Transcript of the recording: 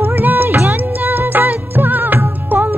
என்ன வச்சா.